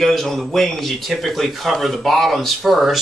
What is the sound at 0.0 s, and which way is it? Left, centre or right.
A man's voice, centre.